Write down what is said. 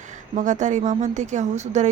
मग आता रीमा म्हणते की अहो सुधारायची.